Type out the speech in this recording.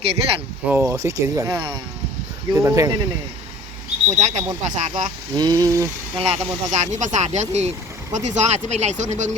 เกตคือกัน โอ้ศรีเกษคือกัน อยู่ เพชรบ้านแพง นี่ๆ รู้จักตำบลปราสาทบ่ อืม นั่นล่ะตำบลปราสาทมีปราสาทเดี๋ยวสิวันที่ 2อาจจะไปไลฟ์สดให้เบิ่ง